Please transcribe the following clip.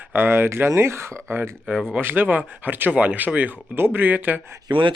Для них важливе харчування. Якщо ви їх удобрюєте, їм не